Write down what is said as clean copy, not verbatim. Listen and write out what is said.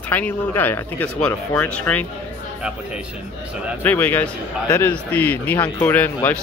Tiny little guy. I think it's what, a 4-inch screen? Application. So that's Anyway, guys, that is the Nihon Kohden Life